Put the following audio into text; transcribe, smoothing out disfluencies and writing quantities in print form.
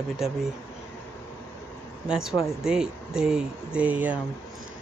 WWE. That's why they.